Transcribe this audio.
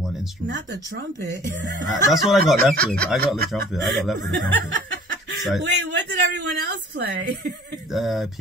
One instrument. Not the trumpet. Yeah, that's what I got left with. I got the trumpet. I got left with the trumpet. So Wait, what did everyone else play?